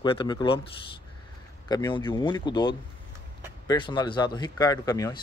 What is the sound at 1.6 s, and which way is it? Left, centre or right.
Speech, centre.